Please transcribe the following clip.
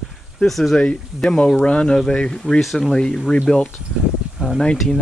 This is a demo run of a recently rebuilt 19.